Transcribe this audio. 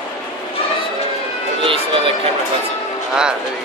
So over there you still have that camera button. Ah, there we